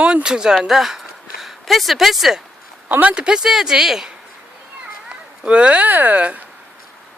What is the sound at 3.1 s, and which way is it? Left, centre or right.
Speech, centre.